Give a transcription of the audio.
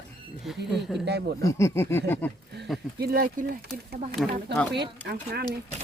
อยู่ที่นี่กินได้หมดเนาะ กินเลยกินเลยกินสบาย ไม่ต้องปิดเอาน้ำนี่